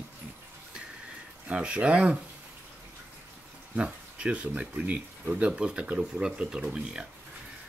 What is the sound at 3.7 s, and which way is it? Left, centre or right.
Speech, centre.